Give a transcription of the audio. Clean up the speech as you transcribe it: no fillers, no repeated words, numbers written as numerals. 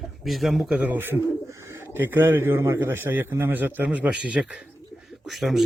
Bizden bu kadar olsun. Tekrar ediyorum arkadaşlar, yakında mezatlarımız başlayacak. Kuşlarımız.